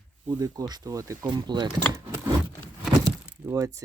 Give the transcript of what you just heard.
Буде коштувати комплект.